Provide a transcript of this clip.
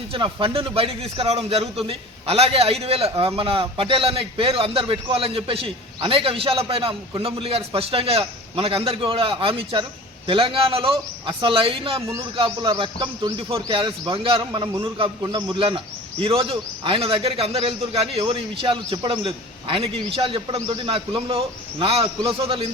ఫండ్ను బయటికి తీసుకురావడం జరుగుతుంది. అలాగే 5,000 మన పటేల్ అనే పేరు అందరు పెట్టుకోవాలని చెప్పేసి అనేక విషయాలపైన కొండమురళి గారు స్పష్టంగా మనకు అందరికీ కూడా హామీ ఇచ్చారు. తెలంగాణలో అసలైన మున్నూరు కాపుల రక్తం 24 క్యారెట్స్ బంగారం మన మున్నూరు కాపు కొండ మురళన్న. ఈరోజు ఆయన దగ్గరికి అందరు వెళ్తున్నారు కానీ ఎవరు ఈ విషయాలు చెప్పడం లేదు. ఆయనకి ఈ విషయాలు చెప్పడంతో నా కులంలో నా కుల సోదరులు.